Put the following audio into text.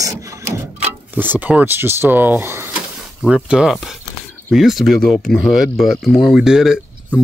The support's just all ripped up. We used to be able to open the hood, but the more we did it, the